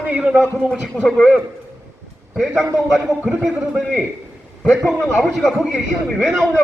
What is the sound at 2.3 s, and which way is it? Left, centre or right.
A man's voice, centre.